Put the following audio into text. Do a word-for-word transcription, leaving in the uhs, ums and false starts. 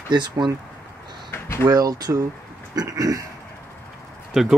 This one well too. The